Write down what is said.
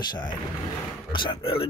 Side. Because I really